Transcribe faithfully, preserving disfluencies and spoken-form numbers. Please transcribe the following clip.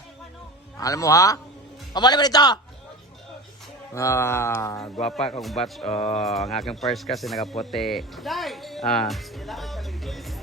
Alam mo ha? Pamali mo dito! Ah, gwapa kong batch. Oh, ang aking first kasi nakaputi. Ah.